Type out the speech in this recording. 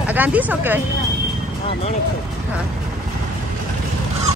આ ગાંધી ચોક કહેવાય? હા, માણેક ચોક. હા.